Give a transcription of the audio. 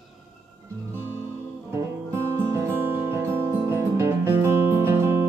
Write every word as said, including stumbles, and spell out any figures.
(no speech)